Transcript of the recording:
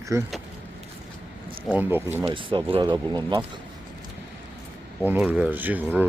Çünkü 19 Mayıs'ta burada bulunmak onur verici, gurur.